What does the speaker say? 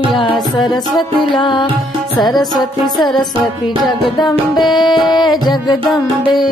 या सरस्वतीला. सरस्वती सरस्वती जगदंबे जगदंबे.